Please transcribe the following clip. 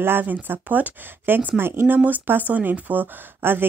Love and support. Thanks my innermost person and for the